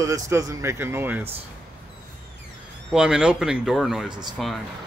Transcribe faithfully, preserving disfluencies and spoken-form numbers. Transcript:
So this doesn't make a noise. Well, I mean, opening door noise is fine.